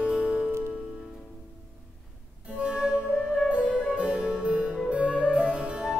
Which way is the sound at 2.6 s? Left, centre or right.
Centre.